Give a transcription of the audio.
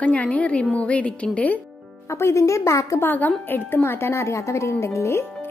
ഞാൻ റിമൂവ് ചെയ്തിട്ടുണ്ട്. അപ്പോൾ ഇതിന്റെ ബാക്ക് ഭാഗം എടുത്ത് മാറ്റാൻ അറിയാത്തവരുണ്ടെങ്കിൽ